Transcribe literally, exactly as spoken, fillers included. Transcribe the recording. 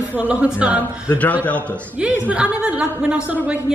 For a long time. Yeah. The drought But- helped us. Yes, but I never, like when I started working.